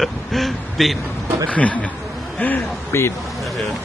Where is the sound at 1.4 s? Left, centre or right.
Left.